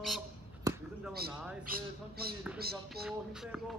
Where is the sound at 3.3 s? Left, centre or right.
Centre.